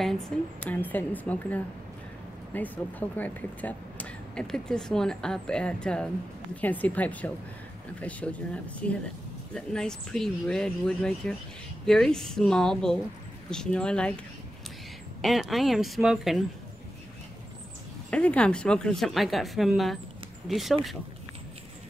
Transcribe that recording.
Branson. I'm sitting smoking a nice little poker I picked up. I picked this one up at the Kansas City Pipe Show. I don't know if I showed you or not, but see how that nice pretty red wood right there? Very small bowl, which you know I like. And I am smoking, I think I'm smoking something I got from DeSocial.